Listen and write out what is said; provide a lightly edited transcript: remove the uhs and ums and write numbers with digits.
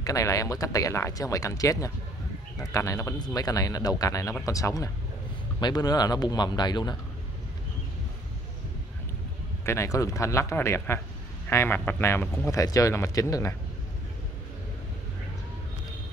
Cái này là em mới cắt tỉa lại chứ không phải cành chết nha. Cành này nó vẫn, mấy cành này, đầu cành này nó vẫn còn sống nè. Mấy bữa nữa là nó bung mầm đầy luôn đó. Cây này có đường thân lắc rất là đẹp ha. Hai mặt, mặt nào mình cũng có thể chơi là mặt chính được nè.